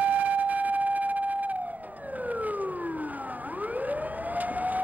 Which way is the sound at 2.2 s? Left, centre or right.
Right.